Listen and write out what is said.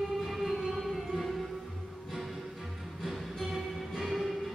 (no speech)